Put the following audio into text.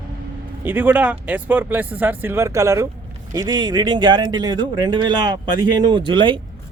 ఇది కూడా S4 plus sir, silver colour. ఇది రీడింగ్ గ్యారంటీ లేదు. 2015 జూలై.